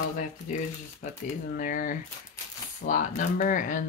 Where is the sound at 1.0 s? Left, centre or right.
Left.